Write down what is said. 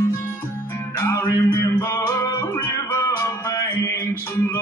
And I remember river banks.